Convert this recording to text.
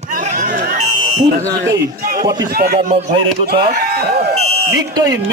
निकै प्रतिस्पर्धात्मक भइरहेको छ, निकै।